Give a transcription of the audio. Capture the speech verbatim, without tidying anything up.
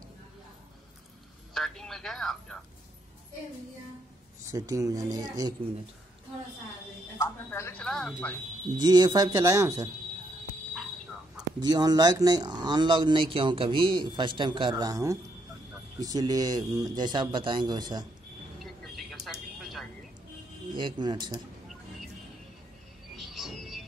Setting में गए आप क्या? सेटिंग में जाने, एक मिनट। आपने पहले चलाया एफ फाइव? जी, ए फाइव चलाया हूँ सर। जी, अनलॉक नहीं अनलॉक नहीं किया हूँ कभी, फर्स्ट टाइम कर रहा हूँ, इसीलिए जैसा आप बताएंगे वैसा। ठीक है ठीक है, सेटिंग पे जाइए। एक मिनट सर।